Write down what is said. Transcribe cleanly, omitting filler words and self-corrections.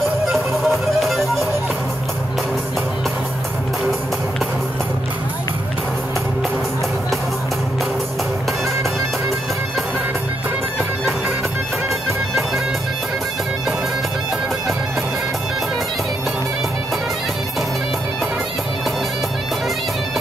(no speech)